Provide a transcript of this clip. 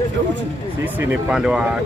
Sisi ni upande wa.